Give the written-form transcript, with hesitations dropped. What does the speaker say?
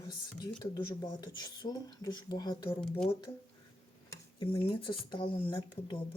Сидіти, дуже багато часу, дуже багато роботи. І мені це стало не подобатися.